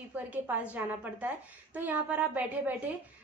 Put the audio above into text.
के पास जाना पड़ता है। तो यहाँ पर आप बैठे बैठे।